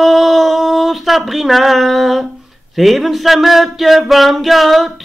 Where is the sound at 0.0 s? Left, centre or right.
Centre.